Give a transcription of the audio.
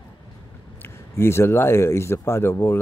He is a liar. He's the father of all